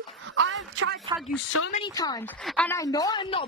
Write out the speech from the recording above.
I've tried to tag you so many times, and I know I'm not.